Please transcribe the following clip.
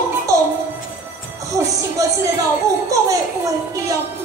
动。可是我这个老母讲的话，伊也。